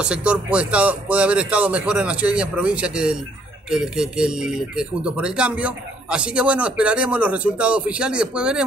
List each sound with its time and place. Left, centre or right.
0.0 s speech: centre